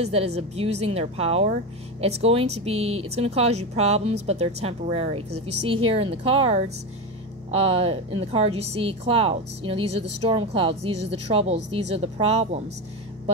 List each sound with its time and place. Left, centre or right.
0.0 s speech: right
5.3 s a woman's voice: right
5.9 s speech: right